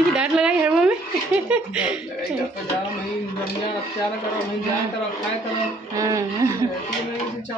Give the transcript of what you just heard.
डांट लगाई हर में। चारा करो, वहीं जाया करो, खाया करो। हाँ।